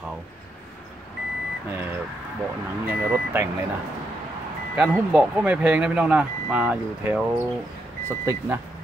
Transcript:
เขา เบาะหนังยังกับรถแต่งเลยนะ การหุ้มเบาะก็ไม่แพงนะพี่น้องนะ มาอยู่แถวสตึกนะ